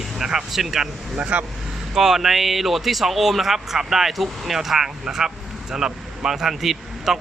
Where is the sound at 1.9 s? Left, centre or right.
Centre.